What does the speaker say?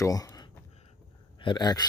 Had actually.